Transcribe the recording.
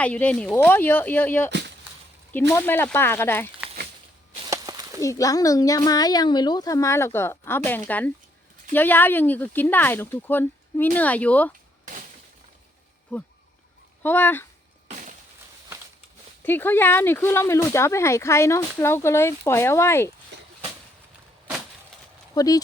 อยู่เด้นี่โอ้เยอะเยอะเยอะ กินหมดไหมล่ะป้าก็ได้ อีกหลังหนึ่งยังมายังไม่รู้ถ้ามาเราก็เอาแบ่งกัน ยาวๆอย่างนี้ก็กินได้หรอกทุกคนมีเนื้ออยู่ พูด เพราะว่า ที่เขายาวนี่คือเราไม่รู้จะเอาไปให้ใครเนาะเราก็เลยปล่อยเอาไว้ พอดี